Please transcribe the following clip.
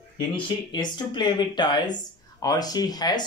यानी she is to play with toys और she has.